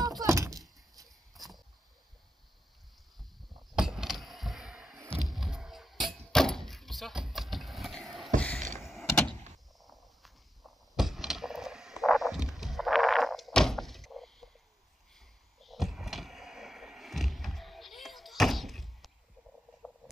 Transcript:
Antoine. T'as vu ça?